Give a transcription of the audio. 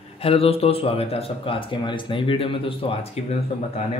Hello दोस्तों, स्वागत है आप सबका आज के हमारी इस नई वीडियो में। दोस्तों आज की वीडियो में बताने